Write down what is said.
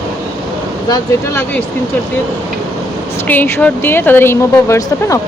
যার যেটা লাগে স্ক্রিনশট দিয়ে। স্ক্রিনশট দিয়ে তাদের ইমো বা হোয়াটসঅ্যাপে নক।